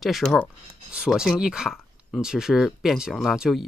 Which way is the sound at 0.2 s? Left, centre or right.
Centre.